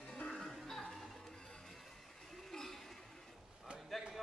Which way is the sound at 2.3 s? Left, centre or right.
Centre.